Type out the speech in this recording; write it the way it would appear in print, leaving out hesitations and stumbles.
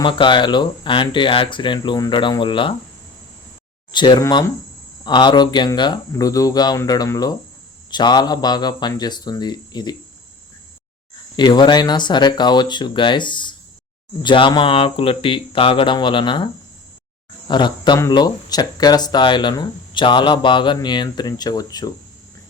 జామకాయలో anti ఆక్సిడెంట్లు ఉండడం వల్ల చర్మం ఆరోగ్యంగా మృదువుగా ఉండడంలో చాలా బాగా పనిచేస్తుంది ఇది. ఎవరైనా సరే కావచ్చు గైస్. జామ ఆకుల టీ తాగడం వలన రక్తంలో చక్కెర స్థాయిలను చాలా బాగా నియంత్రించవచ్చు.